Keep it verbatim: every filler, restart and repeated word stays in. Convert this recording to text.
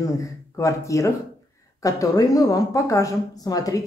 Квартирах, которые мы вам покажем. Смотрите.